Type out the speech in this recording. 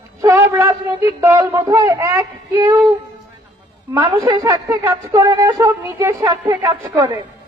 সব রাজনৈতিক দল বোধহয় এক, কেউ মানুষের স্বার্থে কাজ করে না, সব নিজের স্বার্থে কাজ করে।